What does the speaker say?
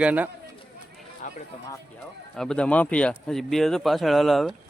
આપણે તો માફિયા. આ બધા માફિયા. હજી બે તો પાછળ હાલા આવે.